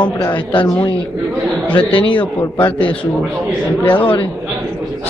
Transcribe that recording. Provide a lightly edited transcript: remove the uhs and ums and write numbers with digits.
Están muy retenidos por parte de sus empleadores.